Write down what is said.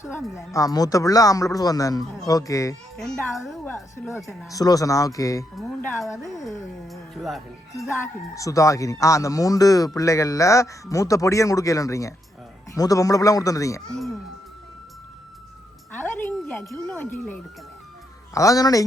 சுகந்தன். மூத்த பிள்ளை ஆம்பளை பிள்ளை சுகந்தன். ஓகே. ரெண்டாவது சுலோசனா. சுலோசனா, ஓகே. மூன்றாவது சுதாகினி. சுதாகினி. அந்த மூன்று பிள்ளைகளில் மூத்த பொடியன் கொடுக்கலன்றீங்க, மூத்த பொம்பளை பிள்ளை கொடுத்துன்றீங்க. அவர் இங்கே கிளிநொச்சியில் இருக்கிறார். அதான் சொன்னேன்.